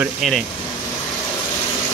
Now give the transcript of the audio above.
In it.